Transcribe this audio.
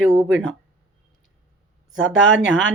രൂപിണം സദാ.